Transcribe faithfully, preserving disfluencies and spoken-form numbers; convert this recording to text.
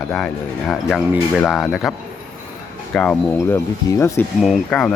ได้เลยนะฮะยังมีเวลานะครับเก้าโมงเริ่มพิธีนะสิบโมงเก้า